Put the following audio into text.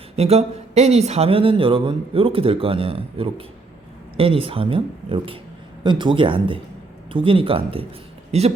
그러니까 n이 4면은 여러분 이렇게 될 거 아니야. 이렇게 n이 4면 이렇게. 두 개 안 돼. 두 개니까 안 돼. 이제.